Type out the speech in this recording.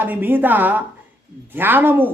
మీద ధ్యానము.